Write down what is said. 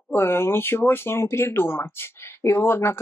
ничего с ними придумать. И вот,